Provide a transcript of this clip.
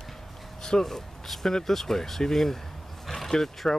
So spin it this way. See if you can get it travel.